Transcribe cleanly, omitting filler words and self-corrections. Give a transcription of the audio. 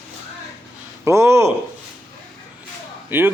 О!